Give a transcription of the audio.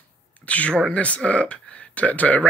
To shorten this up, to